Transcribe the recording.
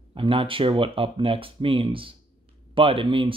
I'm not sure what up next means, but it means